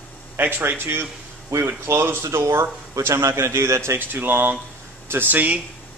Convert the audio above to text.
X-ray tube. We would close the door, which I'm not going to do, that takes too long to see.